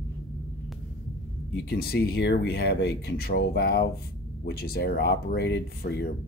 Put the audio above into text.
You can see here we have a control valve, which is air operated for your